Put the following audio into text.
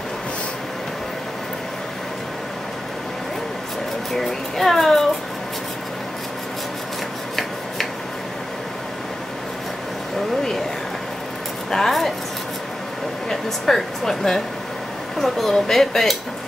Alright, so here we go. Oh yeah. That, oh, we got this part wanting to come up a little bit, but